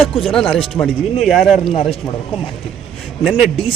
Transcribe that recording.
4 ಜನ ಅರೆಸ್ಟ್ ಮಾಡಿದ್ದೀವಿ. ಇನ್ನು ಯಾರ್ಯಾರನ್ನ ಅರೆಸ್ಟ್ ಮಾಡಬೇಕು ಮಾಡ್ತೀವಿ. ನಿನ್ನೆ ಡಿ.